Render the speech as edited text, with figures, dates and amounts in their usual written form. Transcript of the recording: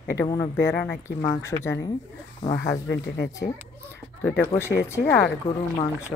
এটা মনে হয় বেড়া নাকি মাংস জানি, আমার হাজব্যান্ড এনেছে। তো এটা কষিয়েছি। আর গরুর মাংস।